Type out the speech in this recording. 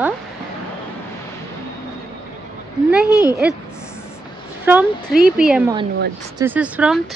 नहीं, it's from 3 PM onwards. This is from.